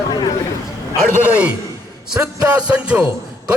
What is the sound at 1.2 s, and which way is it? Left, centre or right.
Speech, centre.